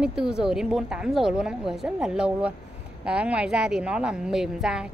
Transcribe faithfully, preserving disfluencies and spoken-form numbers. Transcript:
mươi tư giờ đến bốn mươi tám giờ luôn đó mọi người, rất là lâu luôn. Đấy, ngoài ra thì nó là mềm da.